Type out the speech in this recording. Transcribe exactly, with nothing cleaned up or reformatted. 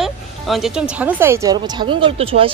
어, 이제 좀 작은 사이즈, 여러분 작은 걸 또 좋아하시.